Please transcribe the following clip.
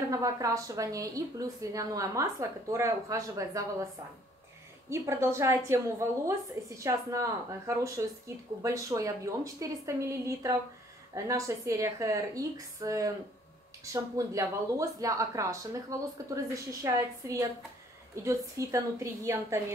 Окрашивания и плюс льняное масло, которое ухаживает за волосами. И продолжая тему волос, сейчас на хорошую скидку большой объем 400 мл. Наша серия HRX, шампунь для волос, для окрашенных волос, который защищает цвет, идет с фитонутриентами.